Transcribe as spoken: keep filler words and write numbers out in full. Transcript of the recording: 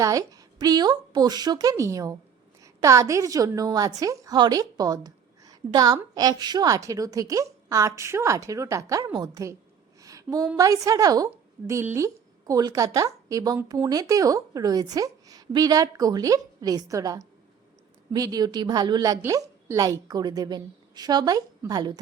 যায় প্রিয় পোষ্যকে নিয়েও, তাদের জন্যও আছে হরেক পদ। দাম একশো আঠেরো থেকে আটশো আঠেরো টাকার মধ্যে। মুম্বাই ছাড়াও দিল্লি, কলকাতা এবং পুনেতেও রয়েছে বিরাট কোহলির রেস্তোরাঁ। ভিডিওটি ভালো লাগলে লাইক করে দেবেন। সবাই ভালো।